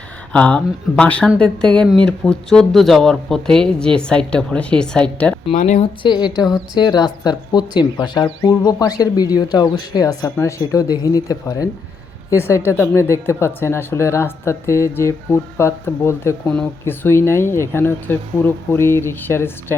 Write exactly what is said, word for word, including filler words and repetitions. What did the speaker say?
বাসান্টের থেকে মিরপুর চোদ্দো যাওয়ার পথে যে সাইডটা পড়ে সেই সাইডটার, মানে হচ্ছে এটা হচ্ছে রাস্তার পশ্চিম পাশ। আর পূর্ব পাশের ভিডিওটা অবশ্যই আছে, আপনারা সেটাও দেখে নিতে পারেন। এই সাইডটাতে আপনি দেখতে পাচ্ছেন আসলে রাস্তাতে যে ফুটপাত বলতে কোনো কিছুই নাই। এখানে হচ্ছে পুরোপুরি রিক্সার স্ট্যান্ড।